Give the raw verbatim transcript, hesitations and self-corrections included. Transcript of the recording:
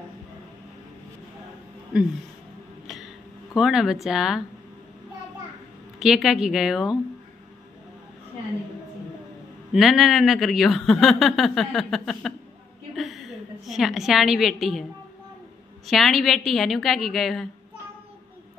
कौन है बच्चा? के का की गयो? न न न न कर गयो। सियाणी बेटी है, सियाणी बेटी है, न्यू क्या की गयो है।